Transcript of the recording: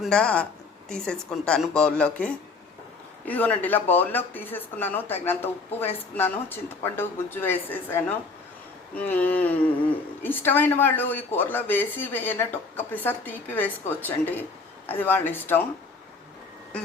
తీసేసుకుంటాను బౌల్లోకి. ఇదిగోనండి, ఇలా బౌల్లోకి తీసేసుకున్నాను. తగినంత ఉప్పు వేసుకున్నాను, చింతపండు గుజ్జు వేసేసాను. ఇష్టమైన వాళ్ళు ఈ కూరలో వేసి వేయనట్టు ఒక్క పిసరు తీపి వేసుకోవచ్చండి, అది వాళ్ళ ఇష్టం.